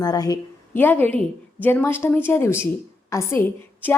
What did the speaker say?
आहे. यावेळी जन्माष्टमीच्या दिवशी असे.